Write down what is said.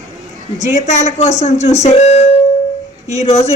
జీతాల కోసం చూసే ఈరోజు.